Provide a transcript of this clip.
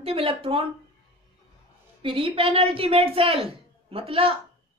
अंतिम electron pre penultimate shell, मतलब।